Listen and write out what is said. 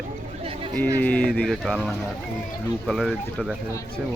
এইদিকে কালনাঘাট, ব্লু কালারের যেটা দেখা যাচ্ছে।